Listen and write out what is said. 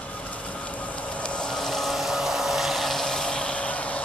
(no speech)